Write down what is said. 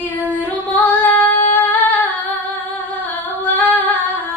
A little more love.